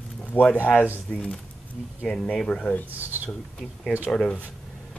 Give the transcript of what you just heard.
What has the neighborhoods sort of